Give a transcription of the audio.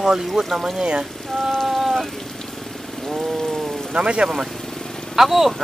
Hollywood namanya ya. Oh, namanya siapa, Mas? Aku.